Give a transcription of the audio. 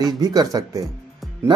भी कर सकते हैं।